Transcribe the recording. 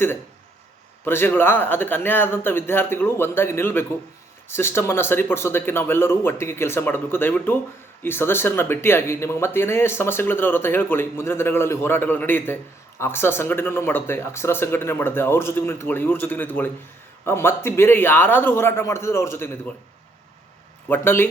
ಇದೆ ಪ್ರಜೆಗಳು. ಅದಕ್ಕೆ ಅನ್ಯಾಯ ಆದಂಥ ವಿದ್ಯಾರ್ಥಿಗಳು ಒಂದಾಗಿ ನಿಲ್ಲಬೇಕು. ಸಿಸ್ಟಮನ್ನು ಸರಿಪಡಿಸೋದಕ್ಕೆ ನಾವೆಲ್ಲರೂ ಒಟ್ಟಿಗೆ ಕೆಲಸ ಮಾಡಬೇಕು. ದಯವಿಟ್ಟು ಈ ಸದಸ್ಯರನ್ನ ಭೇಟಿಯಾಗಿ ನಿಮಗೆ ಮತ್ತೆ ಏನೇ ಸಮಸ್ಯೆಗಳಿದ್ರೆ ಅವ್ರ ಹತ್ರ ಹೇಳ್ಕೊಳ್ಳಿ. ಮುಂದಿನ ದಿನಗಳಲ್ಲಿ ಹೋರಾಟಗಳು ನಡೆಯುತ್ತೆ. ಅಕ್ಷರ ಸಂಘಟನೆಯನ್ನು ಮಾಡುತ್ತೆ, ಅಕ್ಷರ ಸಂಘಟನೆ ಮಾಡುತ್ತೆ. ಅವ್ರ ಜೊತೆಗೂ ನಿಂತ್ಕೊಳ್ಳಿ, ಇವ್ರ ಜೊತೆಗೆ ನಿಂತ್ಕೊಳ್ಳಿ. ಮತ್ತೆ ಬೇರೆ ಯಾರಾದರೂ ಹೋರಾಟ ಮಾಡ್ತಿದ್ರೆ ಅವ್ರ ಜೊತೆಗೆ ನಿಂತ್ಕೊಳ್ಳಿ. ಒಟ್ಟಿನಲ್ಲಿ.